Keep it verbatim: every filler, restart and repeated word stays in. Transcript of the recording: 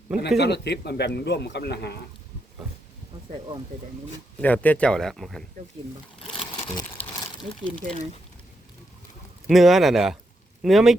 มันคือ อันนั้นก็รถทิพย์มันแบบร่วมกับละหา เอาใส่อ่อมใส่แบบนี้นะ แล้วแต่เจ้าแล้วมั้งหัน เจ้ากินปะไม่กินใช่ไหม เนื้อน่ะเหรอเนื้อไม่